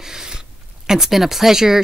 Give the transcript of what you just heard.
It's been a pleasure.